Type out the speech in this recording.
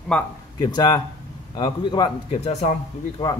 Bạn kiểm tra, quý vị các bạn kiểm tra xong, quý vị các bạn.